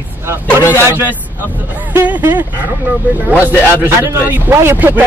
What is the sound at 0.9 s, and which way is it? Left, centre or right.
Speech, right.